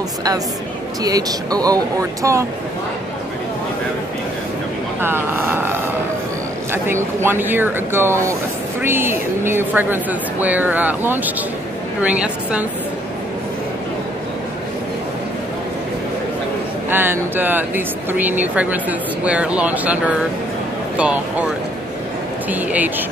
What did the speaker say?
As THOO or THO. I think 1 year ago, 3 new fragrances were launched during Esxence. And these 3 new fragrances were launched under THO or THO.